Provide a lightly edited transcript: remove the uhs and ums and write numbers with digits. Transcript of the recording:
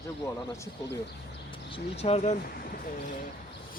Bu alan açık oluyor. Şimdi içeriden.